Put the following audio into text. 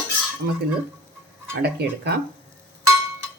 നമുക്കിത് അടക്കിയെടുക്കാം.